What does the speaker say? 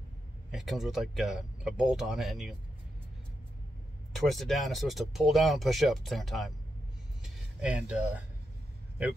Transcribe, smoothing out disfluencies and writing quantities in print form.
It comes with like a bolt on it, and you twist it down. It's supposed to pull down and push up at the same time. And it